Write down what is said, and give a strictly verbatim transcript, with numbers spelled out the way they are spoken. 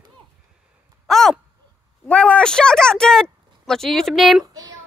Oh, well, uh, shout out to, what's your YouTube name?